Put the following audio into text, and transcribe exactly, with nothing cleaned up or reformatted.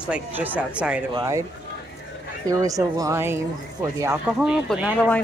Like just outside of the ride. There was a line for the alcohol, but not a line.